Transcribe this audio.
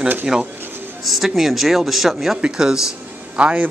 Going to, stick me in jail to shut me up because I